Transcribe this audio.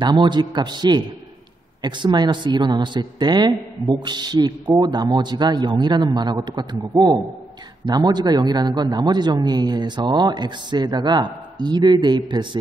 나머지 값이 x-2로 나눴을 때 몫이 있고 나머지가 0이라는 말하고 똑같은 거고, 나머지가 0이라는 건 나머지 정리에 의해서 x에다가 2를 대입했을